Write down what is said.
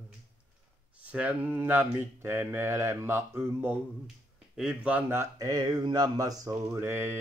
せんなみてめれまうもいばなえうなまそれ。